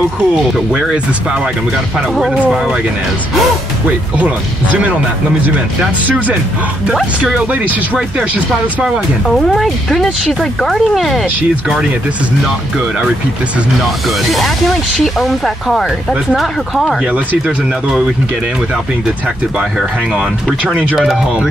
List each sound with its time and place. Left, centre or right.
0.7 s speech: centre
2.0 s speech: centre
4.2 s speech: right
6.0 s speech: right
9.3 s speech: centre
14.0 s speech: centre
17.1 s speech: right